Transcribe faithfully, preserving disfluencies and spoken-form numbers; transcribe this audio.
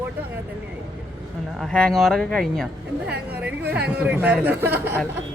അങ്ങനെ തന്നെയായിരിക്കും. ഹാങ് ഓവറൊക്കെ കഴിഞ്ഞോ? എന്ത് ഹാങ് ഓവർ? എനിക്ക് ഹാങ് ഓവർ ഇല്ലായിരുന്നു.